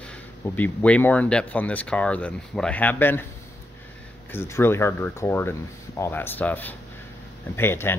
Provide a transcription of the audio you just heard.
We'll be way more in depth on this car than what I have been, because it's really hard to record and all that stuff and pay attention.